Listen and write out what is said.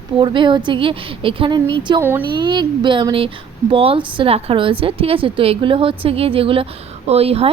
পড়বে হচ্ছে গিয়ে। এখানে নিচে অনেক মানে বলস রাখা রয়েছে, ঠিক আছে। তো এগুলো হচ্ছে গিয়ে যেগুলো ওই হয়।